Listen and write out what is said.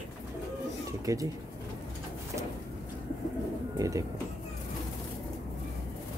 ठीक है जी, ये देखो।